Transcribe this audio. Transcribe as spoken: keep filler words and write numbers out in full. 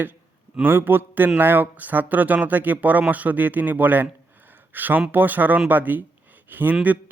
নেপথ্যের নায়ক ছাত্র জনতাকে পরামর্শ দিয়ে তিনি বলেন, সম্প্রসারণবাদী হিন্দুত্ব।